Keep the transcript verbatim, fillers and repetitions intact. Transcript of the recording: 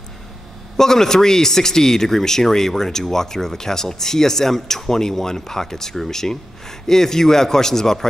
Welcome to three sixty degree Machinery. We're gonna do a walkthrough of a Castle T S M twenty-one pocket screw machine. If you have questions about price,